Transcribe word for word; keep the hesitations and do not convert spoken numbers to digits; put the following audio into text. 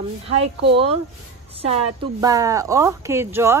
Hi Cole, sa Tubao, kay Josh.